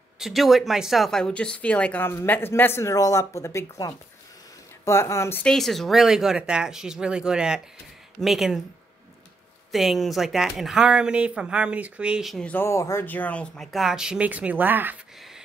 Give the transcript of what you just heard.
To do it myself, I would just feel like I'm messing it all up with a big clump. But Stace is really good at that. She's really good at making things like that. And Harmony from Harmony's Creations, oh, her journals, my God, she makes me laugh.